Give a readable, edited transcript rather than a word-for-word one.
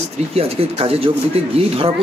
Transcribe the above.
স্ত্রী কি আজকে কাজে যোগ দিতে গিয়েই ধরা?